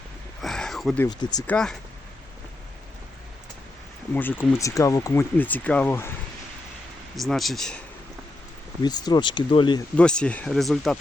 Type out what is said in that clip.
Ходив в ТЦК. Може, кому цікаво, кому не цікаво. Значить, відстрочки долі досі результат.